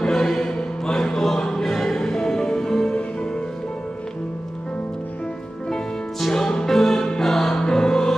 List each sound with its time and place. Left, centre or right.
0.0 s choir: centre
1.4 s music: centre
6.3 s music: centre